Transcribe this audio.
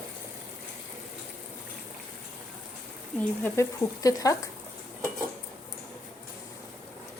এইভাবে ফুটতে থাক।